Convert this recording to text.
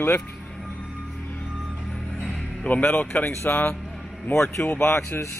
Lift, little metal cutting saw, more toolboxes.